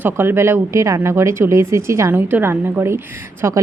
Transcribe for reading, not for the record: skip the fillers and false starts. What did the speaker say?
সকালবেলা উঠে রান্নাঘরে চলে এসেছি, জানোই তো রান্নাঘরেই সকালে।